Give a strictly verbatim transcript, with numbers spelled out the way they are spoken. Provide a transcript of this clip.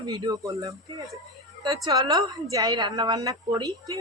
Video করলাম, ঠিক আছে। তো চলো যাই, রান্না বান্না করি, ঠিক।